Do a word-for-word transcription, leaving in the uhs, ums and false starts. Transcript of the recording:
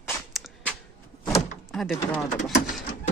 Hadi burada bax.